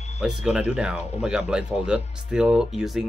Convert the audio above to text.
What's he gonna do now? Oh my god, blindfolded, still using